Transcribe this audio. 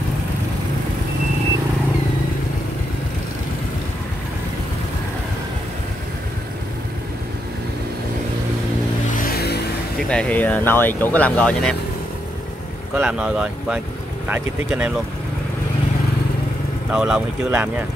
Chiếc này thì nồi chủ có làm rồi nha anh em, có làm nồi rồi, Quang tải chi tiết cho anh em luôn. Đầu lòng thì chưa làm nha.